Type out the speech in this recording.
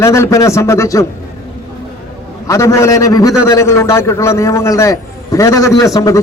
നിലനിൽപ്പിനെ സംബന്ധിച്ചും അതുപോലെ തന്നെ വിവിധ തലങ്ങളിൽ ഉണ്ടാക്കിയിട്ടുള്ള നിയമങ്ങളുടെ ഭേദഗതിയെ സംബന്ധിച്ചും.